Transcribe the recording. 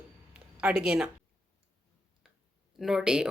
ಅಡುಗೆನ. ನೋಡಿ.